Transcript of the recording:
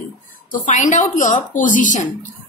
तो find out your position.